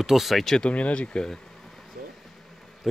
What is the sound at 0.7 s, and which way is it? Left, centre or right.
Speech, centre.